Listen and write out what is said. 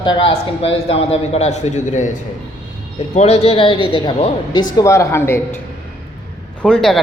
টাকা asking price, দামাদামি করার সুযোগ রয়েছে। এরপরে যে গাড়িটি দেখাবো, ডিসকভার 100, ফুল টাকা।